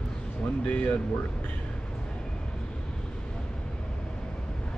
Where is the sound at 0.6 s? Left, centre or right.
Left.